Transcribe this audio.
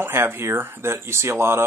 Have here that you see a lot of.